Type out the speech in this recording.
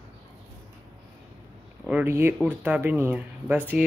और ये उड़ता भी नहीं है, बस ये।